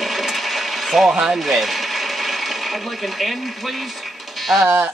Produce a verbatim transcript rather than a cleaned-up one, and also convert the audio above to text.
Four hundred. I'd like an N, please. Uh.